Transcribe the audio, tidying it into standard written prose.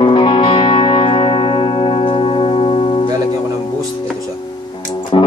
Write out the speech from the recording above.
Lalagyan ko ng boost. Ito siya.